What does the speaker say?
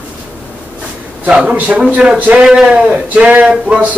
자, 그럼 세 번째는 제 플러스.